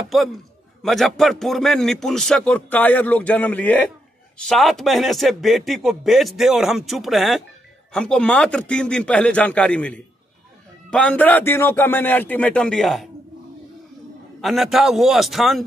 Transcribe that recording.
मुजफ्फरपुर में निपुंसक और कायर लोग जन्म लिए, 7 महीने से बेटी को बेच दे और हम चुप रहे। हमको मात्र 3 दिन पहले जानकारी मिली। 15 दिनों का मैंने अल्टीमेटम दिया है, अन्यथा वो स्थान।